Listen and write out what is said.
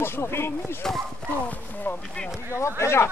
Leđa.